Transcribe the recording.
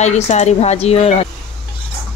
आएगी सारी भाजी और।